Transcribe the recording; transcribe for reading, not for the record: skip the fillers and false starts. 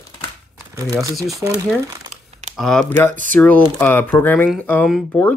Anything else is useful in here? We got serial programming boards.